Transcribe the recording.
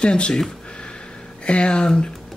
Extensive, and